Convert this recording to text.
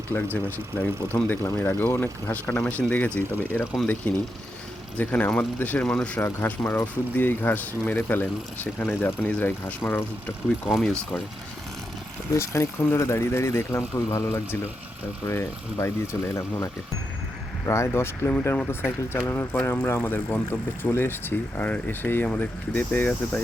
লাগছে মেশিনটা, আমি প্রথম দেখলাম। এর আগেও অনেক ঘাস কাটা মেশিন দেখেছি, তবে এরকম দেখিনি। যেখানে আমাদের দেশের মানুষরা ঘাস মারা ওষুধ দিয়েই ঘাস মেরে ফেলেন, সেখানে জাপানিজরা এই ঘাস মারা ওষুধটা খুবই কম ইউজ করে। বেশ খানিকক্ষণ ধরে দাঁড়িয়ে দাঁড়িয়ে দেখলাম, খুবই ভালো লাগছিল। তারপরে বাই দিয়ে চলে এলাম ওনাকে। প্রায় 10 কিলোমিটার মতো সাইকেল চালানোর পরে আমরা আমাদের গন্তব্যে চলে এসেছি। আর এসেই আমাদের খিদে পেয়ে গেছে, তাই।